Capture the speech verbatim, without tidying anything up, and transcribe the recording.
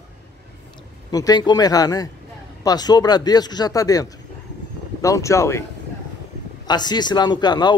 Não tem como errar, né? Passou o Bradesco, já tá dentro. Dá um tchau aí. Assiste lá no canal.